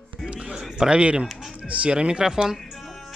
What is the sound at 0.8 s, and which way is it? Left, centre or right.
Speech, right.